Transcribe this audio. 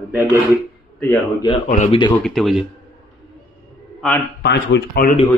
Bag वैग भी तैयार हो गया। और अभी देखो कितने बजे, 8:05 ऑलरेडी हो।